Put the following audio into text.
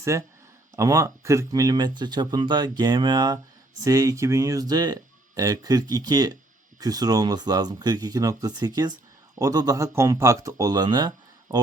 Ama 40 mm çapında GMA S2100'de 42 küsur olması lazım. 42.8. O da daha kompakt olanı.